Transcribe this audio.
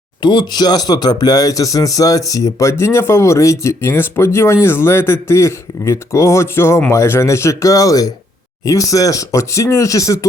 Тут часто трапляються сенсації, падіння фаворитів і несподівані злети тих, від кого цього майже не чекали. І все ж, оцінюючи ситуацію,